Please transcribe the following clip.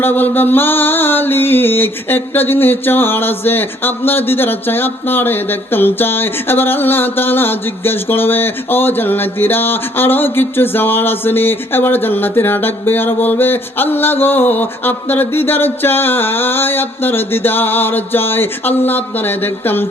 বলবে, মালিক একটা জিনিস চাওয়ার আছে, আপনার দিদার চাই, আপনারে দেখতাম চাই। এবার আল্লাহ তাআলা জিজ্ঞেস করবে, ও জান্নাতীরা আরো কিছু চাওয়ার আসেনি? এবার জান্নাতীরা ডাকবে আর বলবে, আল্লাহ গো আপনার দিদার চাই, আপনার দিদার চাই, আল্লাহ আপনারে দেখতাম।